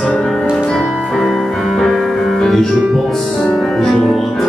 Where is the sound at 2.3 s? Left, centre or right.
Centre.